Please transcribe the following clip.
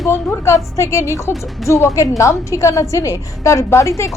বন্ধুর কাছ থেকে নিখোঁজ যুবকের নাম ঠিকানা জেনে তার বাড়িতে।